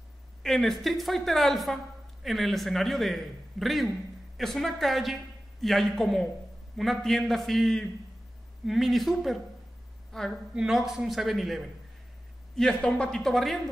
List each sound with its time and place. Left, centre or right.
0.4 s a man's voice: centre
10.5 s a man's voice: centre